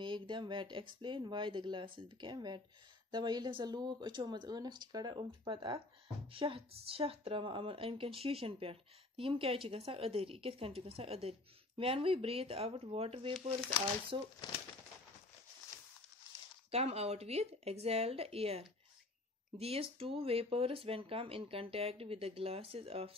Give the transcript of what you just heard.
Make them wet. Explain why the glasses became wet. دَپان ییٚلہِ ہسا لوٗکھ أچھو منٛز عٲنَکھ چھِ کَڑان، یِم چھِ پَتہٕ اَتھ شاہ ترٛاوان یِمَن اَمہِ کٮ۪ن شیٖشَن پٮ۪ٹھ۔ تہٕ یِم کیٛازِ چھِ گژھان أدٕرۍ؟ یہِ کِتھ کٔنۍ چھِ گژھان أدٕرۍ؟ When we breathe out, water vapours also come out with exhaled air. These two vapors, when come in contact with the glasses of